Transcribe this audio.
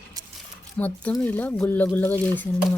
మొత్తం ఇలా గుల్ల గుల్లగా చేశాను.